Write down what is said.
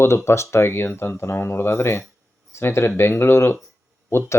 First ಆಗಿ ಅಂತಂತ ನಾವು ನೋಡೋದಾದರೆ ಸ್ನೇಹಿತರೆ, ಬೆಂಗಳೂರು ಉತ್ತರ.